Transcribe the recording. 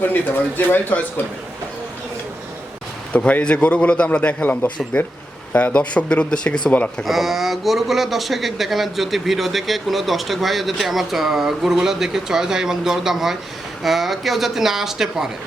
নিতে পারবে, যে ভাই চয়েস করবে। তো ভাই, এই যে গরুগুলো তো আমরা দেখালাম দর্শকদের, দর্শকদের উদ্দেশ্যে কিছু বলার থাকলে বলেন। গরুগুলো দর্শককে দেখালাম, যদি ভিডিও দেখে কোনো দর্শক ভাই যদি আমার গরুগুলো দেখে চয়েস হয় এবং দরদাম হয়, কেউ যাতে না আসতে পারে।